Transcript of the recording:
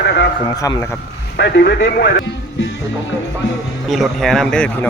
ขุมคำนะครับ ไปที่เวทีมวย มีรถแห่นำเด้อพี่น้อง